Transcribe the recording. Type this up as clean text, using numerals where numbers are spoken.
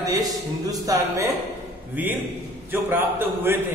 देश हिंदुस्तान में वीर जो प्राप्त हुए थे।